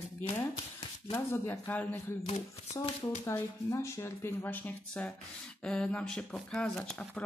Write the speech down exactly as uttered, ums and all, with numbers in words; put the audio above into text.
Dla zodiakalnych lwów. Co tutaj na sierpień właśnie chce nam się pokazać? A